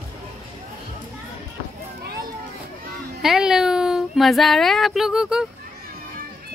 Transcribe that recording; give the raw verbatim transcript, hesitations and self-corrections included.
Hello, मजा आ रहा है आप लोगों को?